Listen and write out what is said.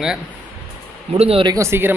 முடிஞ்ச வரைக்கும் சீக்கிரம்.